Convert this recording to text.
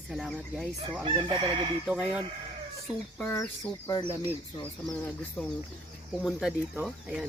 Salamat, guys. So, ang ganda talaga dito ngayon. Super, super lamig. So, sa mga gustong pumunta dito, ayan.